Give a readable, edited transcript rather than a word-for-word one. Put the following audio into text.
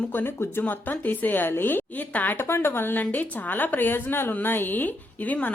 కొని గుజ్జు మొత్తం తీసేయాలి. ఈ తాటిపండు వలనండి చాలా ప్రయోజనాలు ఉన్నాయి. ఇవి మన